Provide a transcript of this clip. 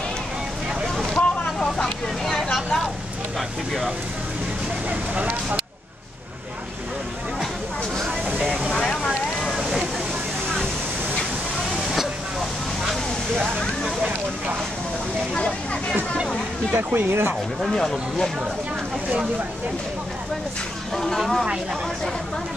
พ่อกำลังโทรศัพท์อยู่นี่ไงรับแล้ว ตัดคลิปเดียว มีการคุยอย่างนี้เลย เต่าไม่ค่อยมีอารมณ์ร่วมเลย ใครล่ะ?